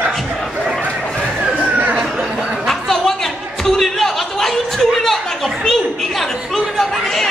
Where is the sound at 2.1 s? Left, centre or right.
Right.